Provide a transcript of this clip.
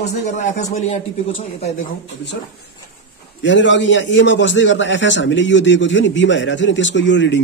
बस्दै गर्दा एफएस मैले यहाँ टिपेको छ, यता देखाउँ कपिल सर। यहाँनिर अघि यहाँ एमा बस्दै गर्दा एफएस हामीले यो दिएको थियो नि, बीमा हेरेको थियो नि, त्यसको यो रिडिङ।